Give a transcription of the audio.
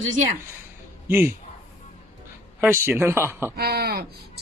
值钱。咦，还是新的呢。嗯。